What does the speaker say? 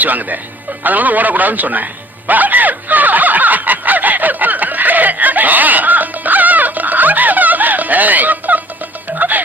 வாங்குதே, அதனால ஓடக்கூடாதுன்னு சொன்னேன். வா. வா. ஏய்.